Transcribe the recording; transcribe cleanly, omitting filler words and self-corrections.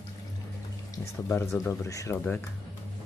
Jest to bardzo dobry środek.